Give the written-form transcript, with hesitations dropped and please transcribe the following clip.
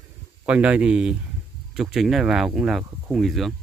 Quanh đây thì trục chính này vào cũng là khu nghỉ dưỡng.